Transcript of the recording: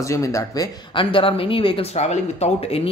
Assume in that way, and there are many vehicles traveling without any